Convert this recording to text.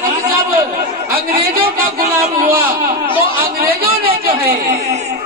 जब अंग्रेजों का गुलाम हुआ तो अंग्रेजों ने जो है।